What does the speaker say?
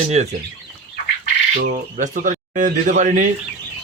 নিয়েছেন। তো ব্যস্ততার কারণে দিতে পারিনি।